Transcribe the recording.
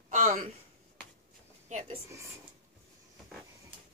Yeah, this is.